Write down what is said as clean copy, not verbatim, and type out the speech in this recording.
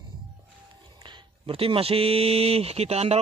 Berarti masih kita andalkan.